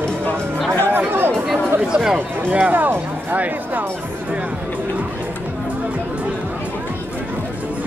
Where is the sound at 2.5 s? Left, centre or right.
Right.